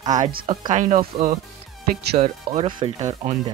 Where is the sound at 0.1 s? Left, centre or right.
Right.